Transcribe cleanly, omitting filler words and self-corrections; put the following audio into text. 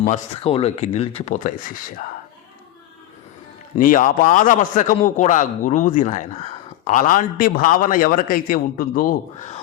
మస్తకంలోకి నిలిచిపోతాయి శిష్య. నీ ఆపాద మస్తకము కూడా గురువుది నాయన. అలాంటి భావన ఎవరికైతే ఉంటుందో